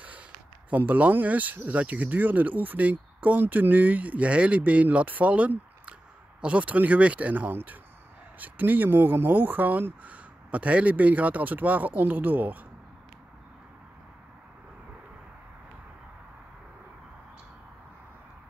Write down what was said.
Van belang is dat je gedurende de oefening continu je heiligbeen laat vallen, alsof er een gewicht in hangt. Dus de knieën mogen omhoog gaan, maar het heiligbeen gaat er als het ware onderdoor.